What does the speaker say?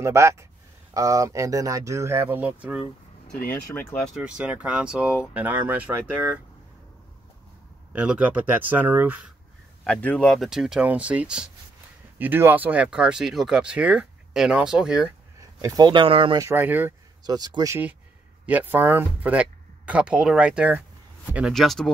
In the back. And then I do have a look through to the instrument cluster, center console, and armrest right there. And look up at that sunroof. I do love the two-tone seats. You do also have car seat hookups here and also here. A fold-down armrest right here, so it's squishy yet firm for that cup holder right there. An adjustable